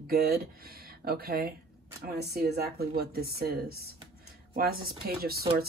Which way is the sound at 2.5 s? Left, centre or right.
Right.